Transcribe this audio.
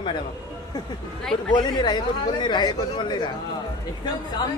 Madam, कुछ बोल ही नहीं रहा है, कुछ बोल नहीं रहा है, कुछ बोल नहीं रहा। एकदम।